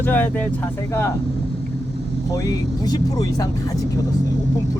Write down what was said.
지켜져야 될 자세가 거의 90% 이상 다 지켜졌어요. 오픈.